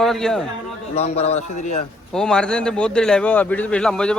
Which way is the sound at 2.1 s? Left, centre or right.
Centre.